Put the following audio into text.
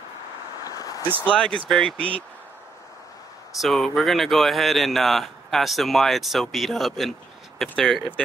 This flag is very beat, so we're gonna go ahead and ask them why it's so beat up and if they